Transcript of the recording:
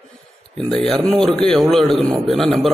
இந்த 200க்கு எவ்வளோ எடுக்கணும் அப்படின்னா நம்பர்.